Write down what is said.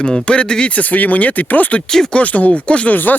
Передивіться свої монети, просто ті в кожного з вас.